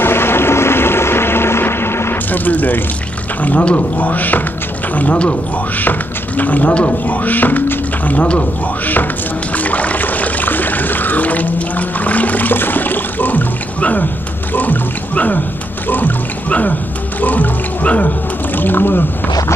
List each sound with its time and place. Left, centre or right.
0.0 s a sound: left
2.3 s speech: left
9.6 s trickle: left
14.5 s water: left
17.2 s music: left
18.6 s speech: left